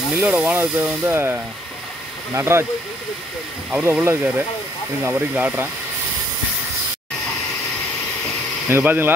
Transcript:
மில்லோட owner பேர் வந்து நடராஜ், அவர் தான் உள்ளே இருக்கார். நீங்கள் அவரையும் காட்டுறேன். நீங்கள் பார்த்தீங்களா?